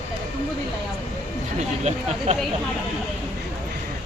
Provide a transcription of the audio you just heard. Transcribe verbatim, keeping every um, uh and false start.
ತುಂಬುದಿಲ್ಲ ಯಾವತ್ತು. ಅದಕ್ಕೆ ವೆಯ್ಟ್ ಮಾಡ್ತಾ.